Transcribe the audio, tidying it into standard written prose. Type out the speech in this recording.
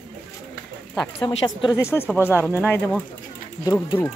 Так, це ми зараз тут розійшлись по базару, не знайдемо друг друга.